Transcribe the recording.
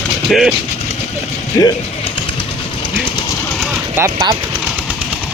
ปั๊บปั๊บ